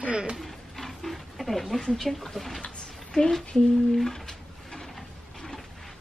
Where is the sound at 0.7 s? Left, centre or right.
Centre.